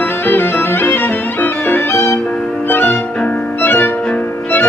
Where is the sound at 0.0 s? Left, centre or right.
Left.